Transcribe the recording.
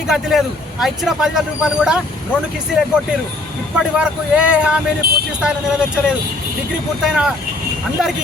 గతి లేదు. ఆ ఇచ్చిన 10,000 రూపాయలు కూడా 2 కిస్తీలు ఎగ్గొట్టిరు. ఇప్పటి వరకు ఏ హామీని పూర్తి స్థాయిలో నెరవేర్చలేదు. డిగ్రీ పూర్తయిన అందరికీ.